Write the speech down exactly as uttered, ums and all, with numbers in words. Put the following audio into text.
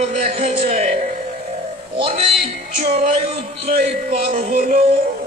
দেখা যায় অনেক চড়াই উতরাই পার হলো।